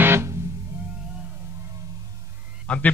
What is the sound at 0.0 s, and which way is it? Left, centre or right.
Music, right.